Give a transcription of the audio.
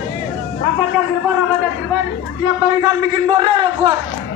Rapatkan ke depan, rapatkan ke depan. Tiap barisan bikin border yang kuat.